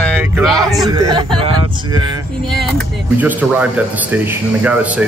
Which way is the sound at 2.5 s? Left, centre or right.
Centre.